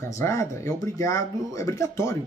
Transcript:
Casada, é obrigatório.